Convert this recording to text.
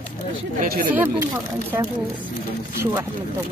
نسعفوا شي واحد من.